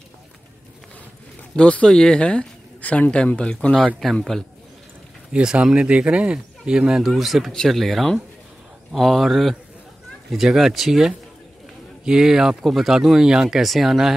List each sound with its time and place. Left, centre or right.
1.6 s speech: left
2.8 s speech: left
4.0 s a man's voice: centre
5.3 s speech: centre
5.6 s speech: right
7.0 s speech: centre
12.6 s speech: centre